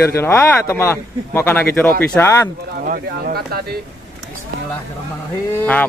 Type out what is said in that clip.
Ah, eta malah makan lagi jero pisan. Diangkat tadi. Bismillahirrahmanirrahim. Ah.